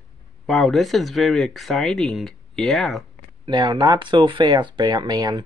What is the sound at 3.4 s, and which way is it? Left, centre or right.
Speech, centre.